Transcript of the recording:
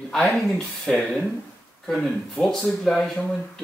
In einigen Fällen können Wurzelgleichungen